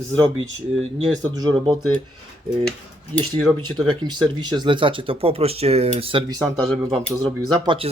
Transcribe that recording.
Zrobić. Nie jest to dużo roboty. Jeśli robicie to w jakimś serwisie, zlecacie, to poproście serwisanta, żeby Wam to zrobił. Zapłaćcie.